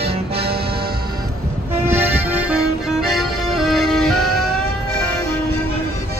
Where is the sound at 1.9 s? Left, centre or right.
Centre.